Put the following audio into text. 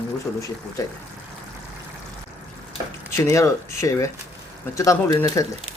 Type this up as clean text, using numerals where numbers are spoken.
မျိုးဆိုလို့ရှိရင်ပိုကြိုက်တယ်။ချင်းနေကတော့ share ပဲ။ကြက်သားမှုန့်လေးနဲ့ထည့်တယ်။